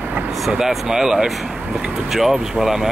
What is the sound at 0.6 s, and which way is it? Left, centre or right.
Speech, centre.